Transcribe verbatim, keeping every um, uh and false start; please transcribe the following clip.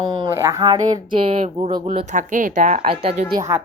হাড়ের যে গুঁড়োগুলো থাকে, এটা এটা যদি হাত।